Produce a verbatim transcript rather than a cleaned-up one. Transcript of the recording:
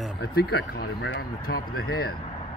I think I caught him right on the top of the head.